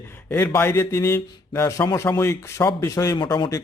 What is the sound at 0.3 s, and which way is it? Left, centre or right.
Speech, left.